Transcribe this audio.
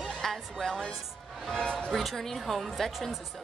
As well as Returning Home Veterans Association.